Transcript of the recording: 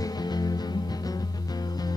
(no speech)